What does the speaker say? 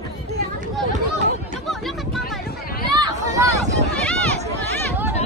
Look at Mama. Look at.